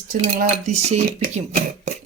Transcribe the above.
നിങ്ങളെ അതിശയിപ്പിക്കും.